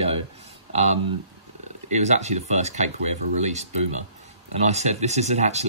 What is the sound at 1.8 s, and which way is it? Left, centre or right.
Speech, centre.